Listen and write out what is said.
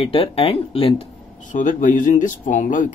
And length. So that by using this formula we